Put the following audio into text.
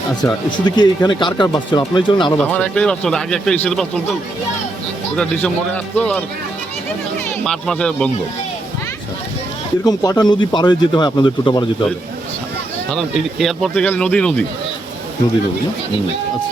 আচ্ছা, শুধু কি এখানে কার কার বাস চলে? আপনারই চলেন, আরো বাস? আমার একটাই বাস চলে, আগে একটা ইসের বাস চলতো, ওটা ডিসেম্বরে আসতো আর মার্চ মাসে বন্ধ। এরকম কটা নদী পার হয়ে যেতে হয় আপনাদের? টোটাপাড়া যেতে হবে? সারা এয়ারপোর্ট থেকে গেলে নদী নদী। নদী নদী না? আচ্ছা।